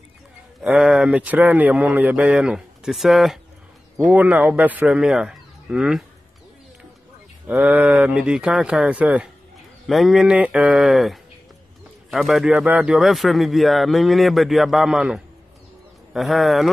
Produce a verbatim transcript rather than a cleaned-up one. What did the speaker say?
Ɛɛ mekyerɛ neɛ mo no yɛbɛyɛ no te sɛ wo na wobɛfrɛ me a, hmm? Ɛɛ mede kan kan sɛ mɛnwene ɛɛ abaduaba deɛ ɔbɛfrɛ me biara mɛnwene abaduaba ama no. Ɛhɛn ɛno.